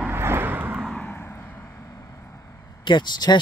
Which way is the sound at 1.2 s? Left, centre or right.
Left.